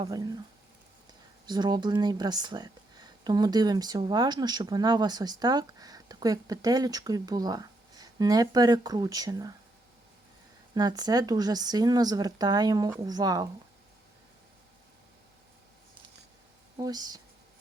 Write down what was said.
Зроблений браслет. Тому дивимося уважно, щоб вона у вас ось так, такою як петелечкою була, не перекручена. На це дуже сильно звертаємо увагу. Ось.